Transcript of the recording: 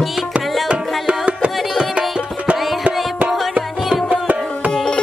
কি খালাও খালাও করে রে, হায় হায় পরাণের বন্ধু রে।